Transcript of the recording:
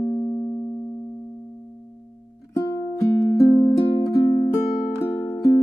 (no speech)